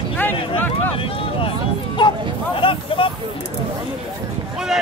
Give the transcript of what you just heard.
Angus, back up. Up, up, come up.